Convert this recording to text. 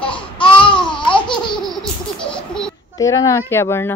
तेरा नांऽ क्या बनना?